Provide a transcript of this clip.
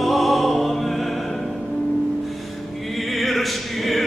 Ihr.